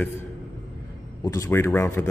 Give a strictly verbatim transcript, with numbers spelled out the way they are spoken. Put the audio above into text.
We'll just wait around for them.